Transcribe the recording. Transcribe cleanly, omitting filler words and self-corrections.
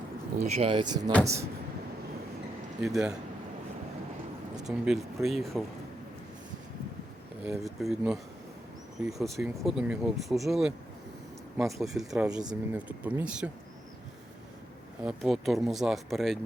Получається, в нас іде автомобіль приїхав, відповідно, приїхав своїм ходом, його обслужили. Масло фільтра вже замінив тут по місцю. По тормозах передні.